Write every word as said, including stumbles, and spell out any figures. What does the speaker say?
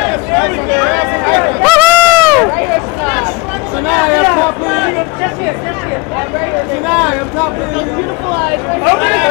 Woohoo! Sanaa, up top, please. Just here, just here. Sanaa, up top, please. Beautiful eyes. Right here.